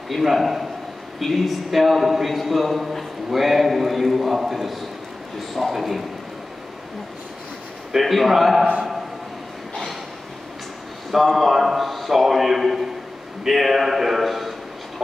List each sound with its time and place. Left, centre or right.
0.2 s a man's voice: centre
7.9 s a man's voice: centre
11.1 s a man's voice: centre